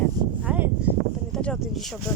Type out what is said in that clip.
Ale pamiętacie o tym dziś.